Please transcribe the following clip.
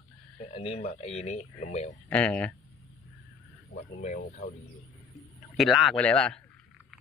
อันนี้หมักไอ้นี้นมแมว เออ หมักนมแมวมันเข้าดีอยู่ กินรากไปเลยป่ะ